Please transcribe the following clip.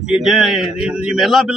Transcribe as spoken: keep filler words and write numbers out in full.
ಈ ಜ ನಿಮ್ಮೆಲ್ಲ ಬಿಲ್.